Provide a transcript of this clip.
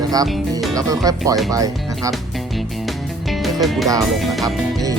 นะครับนี่แล้วค่อยๆปล่อยไปนะครับ ค่อยๆ cool down ลงนะครับนี่